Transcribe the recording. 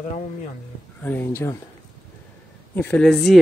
میان دیگه. آره، اینجا این فلزیه.